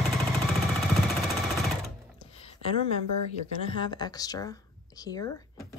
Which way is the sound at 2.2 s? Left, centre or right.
Centre.